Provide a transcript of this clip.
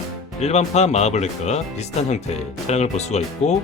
일반판 마하블랙과 비슷한 형태의 차량을 볼 수가 있고,